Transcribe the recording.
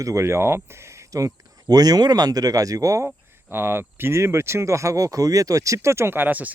두둑을요 좀 원형으로 만들어 가지고 비닐 멀칭도 하고 그 위에 또 짚도 좀 깔아서.